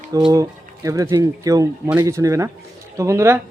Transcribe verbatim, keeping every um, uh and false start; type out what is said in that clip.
তো এভরিথিং কেউ মনে কিছু নেবে না। তো বন্ধুরা।